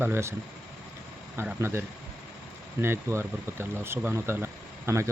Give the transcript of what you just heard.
ভালো আছেন। আর আপনাদের নেক দোয়ার বরকতে আল্লাহ সুবহানাহু ওয়া তাআলা আমাকে।